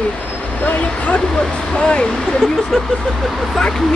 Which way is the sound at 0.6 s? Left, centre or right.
Left.